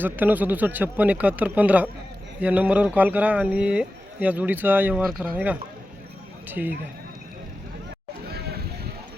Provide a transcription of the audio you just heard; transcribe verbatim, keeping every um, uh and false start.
सत्त्याण्णव सदुसष्ट छप्पन एकाहत्तर पंधरा या नंबरवर कॉल करा आणि या जोडीचा व्यवहार करा, नाही का? ठीक आहे.